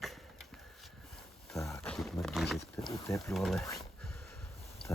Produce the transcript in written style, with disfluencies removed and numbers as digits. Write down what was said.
Так, тут ми дуже утеплювали.